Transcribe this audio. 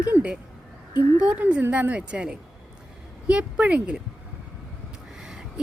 ഇതിന്റെ ഇമ്പോർട്ടൻസ് എന്താണെന്ന് വെച്ചാൽ, എപ്പോഴെങ്കിലും.